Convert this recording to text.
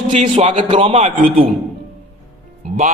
સ્વાગત કરવામાં આવ્યું હતું.